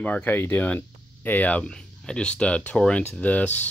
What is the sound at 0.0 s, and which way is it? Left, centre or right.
Speech, centre.